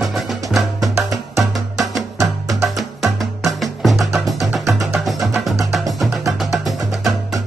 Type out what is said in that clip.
(no speech)